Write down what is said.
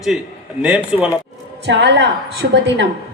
Names వాళ్ళ చాలా శుభదినం.